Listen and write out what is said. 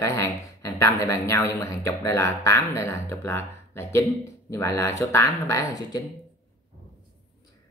Cái hàng trăm thì bằng nhau, nhưng mà hàng chục đây là 8, đây là hàng chục là 9. Như vậy là số 8 nó bé hơn số 9.